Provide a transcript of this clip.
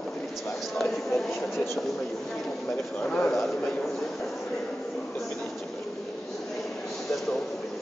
Da bin ich zwangsläufig, weil ich halt jetzt schon immer jung bin und meine Freunde halt auch nicht mehr jung sind. Das bin ich zum Beispiel. Das da unten bin ich.